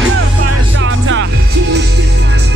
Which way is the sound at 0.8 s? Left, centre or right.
Right.